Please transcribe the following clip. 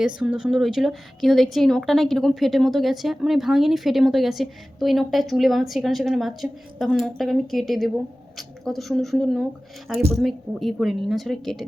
বেশ সুন্দর সুন্দর হয়েছিল, কিন্তু দেখছি এই নখটা না কীরকম ফেটে মতো গেছে, মানে ভাঙেনি, ফেটে মতো গেছে। তো এই নখটায় চুলে বাঁধছে, এখানে সেখানে বাঁধছে, তখন নখটাকে আমি কেটে দেবো। কত সুন্দর সুন্দর নখ, আগে প্রথমে করে নিই, না ছাড়া কেটে।